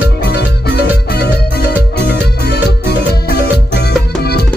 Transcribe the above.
(no speech)